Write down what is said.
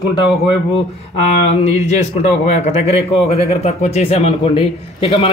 ఒకవైపు ఇది చేసుకుంటా ఒక దగ్గర ఎక్కువ ఒక దగ్గర తక్కువ చేసామనుకోండి, ఇక మన.